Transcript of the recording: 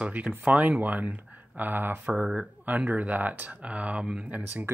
So if you can find one for under that, and it's in good